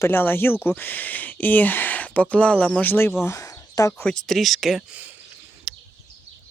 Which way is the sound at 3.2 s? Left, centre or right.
Left.